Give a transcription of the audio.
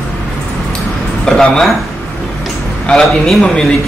Pertama, alat ini memiliki